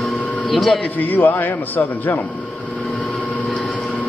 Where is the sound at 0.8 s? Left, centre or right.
Left.